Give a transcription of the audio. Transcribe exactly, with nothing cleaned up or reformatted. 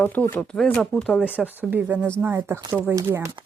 Отут от ви запуталися в собі, ви не знаєте, хто ви є.